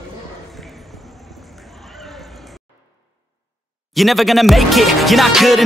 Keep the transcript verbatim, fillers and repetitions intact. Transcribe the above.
You're never gonna make it, you're not good.